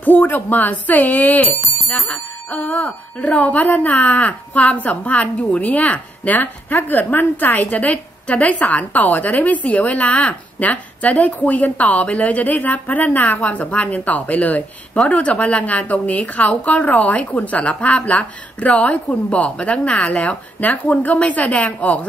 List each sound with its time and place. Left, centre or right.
0.0 s a woman's voice: left